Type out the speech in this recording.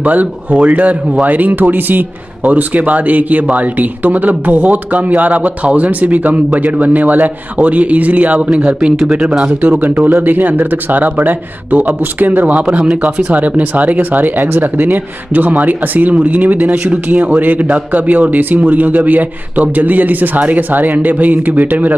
Bulb holder, wiring थोड़ी सी, और उसके बाद एक ये बाल्टी। तो मतलब बहुत कम यार, आपका 1000 से भी कम बजट बनने वाला है और ये इजीली आप अपने घर पे इंक्यूबेटर बना सकते हो। और कंट्रोलर देख रहे हैं अंदर तक सारा पड़ा है। तो अब उसके अंदर वहाँ पर हमने काफ़ी सारे अपने सारे के सारे एग्स रख देने हैं जो हमारी असील मुर्गी ने भी देना शुरू किए हैं, और एक डक का भी है और देसी मुर्गियों का भी है। तो अब जल्दी जल्दी से सारे के सारे अंडे भाई इंक्यूबेटर में रख।